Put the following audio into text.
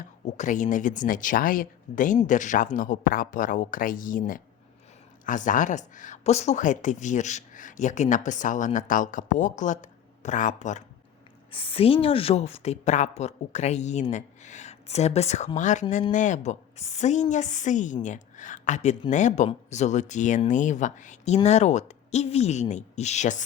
Україна відзначає День Державного прапора України. А зараз послухайте вірш, який написала Наталка Поклад «Прапор». Синьо-жовтий прапор України – це безхмарне небо, синє-синє, а під небом золотіє нива, і народ, і вільний, і щасливий.